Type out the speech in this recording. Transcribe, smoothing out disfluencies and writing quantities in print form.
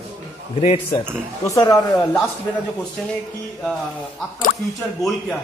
Great sir. तो sir और last मेरा जो क्वेश्चन है कि आपका फ्यूचर गोल क्या है?